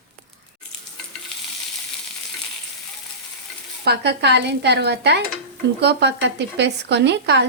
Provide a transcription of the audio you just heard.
పక్క కాలిన తర్వాత ఇంకో పక్క తిప్పేసుకొని.